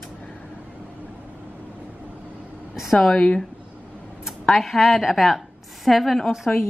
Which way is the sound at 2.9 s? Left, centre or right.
Left.